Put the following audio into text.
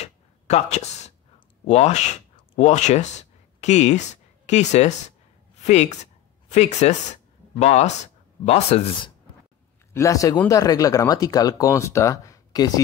Coaches, wash, washes, kiss, kisses, fix, fixes, bus, buses. La segunda regla gramatical consta que si